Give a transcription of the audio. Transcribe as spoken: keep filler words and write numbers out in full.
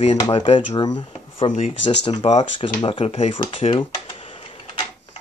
Into my bedroom from the existing box because I'm not gonna pay for two.